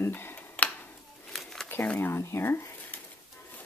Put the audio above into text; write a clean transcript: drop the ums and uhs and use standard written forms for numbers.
Carry on here.